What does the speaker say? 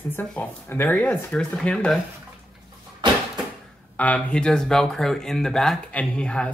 And simple. And there he is. Here's the panda. He does Velcro in the back, and he has